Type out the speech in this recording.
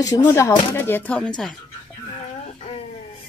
Chúng nó đã học cái địa thọ mình xài.